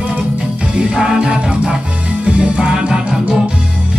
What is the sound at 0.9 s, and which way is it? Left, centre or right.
Music, centre.